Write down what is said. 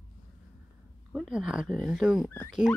Och där här är den lugna killen.